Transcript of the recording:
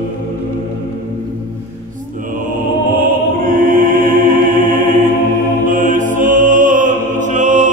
Steaua aprinde să lucească.